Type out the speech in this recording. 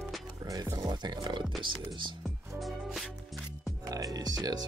Right, oh, I think I know what this is. Nice, yes.